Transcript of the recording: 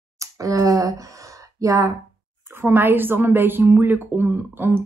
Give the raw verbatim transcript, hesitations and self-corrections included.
Uh, ja, voor mij is het dan een beetje moeilijk om, om